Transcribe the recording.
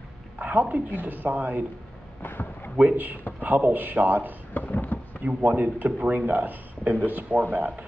How did you decide which Hubble shots you wanted to bring us in this format?